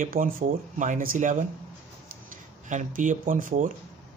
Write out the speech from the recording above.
Upon 4 minus 11 and p upon 4.